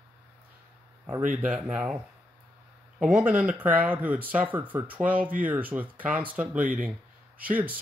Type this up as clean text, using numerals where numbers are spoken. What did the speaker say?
I'll read that now. A woman in the crowd who had suffered for 12 years with constant bleeding. She had